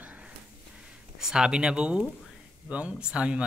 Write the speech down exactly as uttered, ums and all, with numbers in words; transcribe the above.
সাবিনা বাবু এবং শামিমা।